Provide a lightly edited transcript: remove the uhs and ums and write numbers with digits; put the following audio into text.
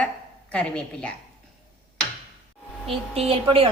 കറിവേപ്പില. ഈ തീയൽപ്പൊടി.